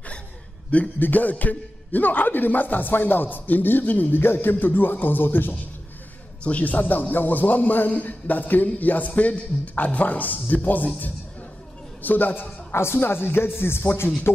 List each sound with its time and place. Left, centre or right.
0.9 s a man's voice: left
6.4 s a man's voice: left
12.0 s a man's voice: left
12.7 s speech: left